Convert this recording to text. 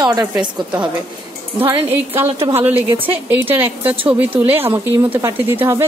Order press করতে হবে। ধরেন এই কালারটা ভালো লেগেছে, এইটার একটা ছবি তুলে আমাকে ইমোতে পাঠিয়ে দিতে হবে।